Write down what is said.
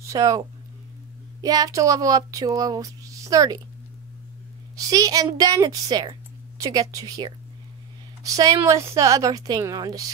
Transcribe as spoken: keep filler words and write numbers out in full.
So you have to level up to level thirty. See, and then it's there to get to here. Same with the other thing on this.